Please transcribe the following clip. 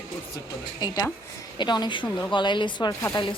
এটা এটা অনেক সুন্দর, গলায় লেস ওয়ার্ক, হাতায় লেস।